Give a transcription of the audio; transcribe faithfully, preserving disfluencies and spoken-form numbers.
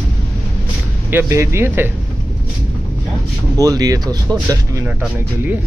ये भेज दिए थे, बोल दिए थे उसको डस्टबिन हटाने के लिए।